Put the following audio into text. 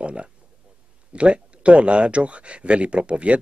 Ona. Gle, to nađoh, veli propovjednik.